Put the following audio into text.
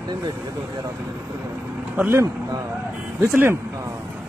परलिम? हाँ। बिचलिम? हाँ।